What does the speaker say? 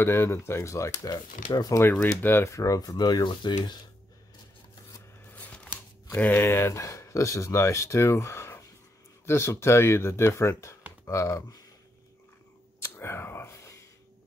In and things like that. So definitely read that if you're unfamiliar with these. And this is nice too. This will tell you the different